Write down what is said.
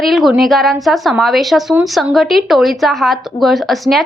गुन्हेगारांचा समावेश असून संघटित टोळीचा हात असण्याची.